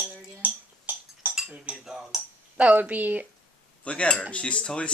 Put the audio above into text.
It would be a dog. That would be. Look at her. She's totally.